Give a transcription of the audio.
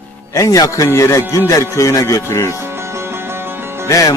En yakın yere Günder köyüne götürür. Ve